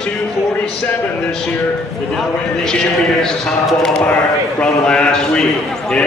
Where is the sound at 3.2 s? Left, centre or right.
Centre.